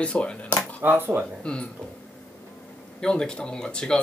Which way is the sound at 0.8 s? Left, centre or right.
Right.